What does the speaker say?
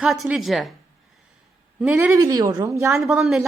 Dikkatlice. Neleri biliyorum? Yani bana neler